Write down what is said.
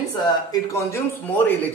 It consumes more electricity.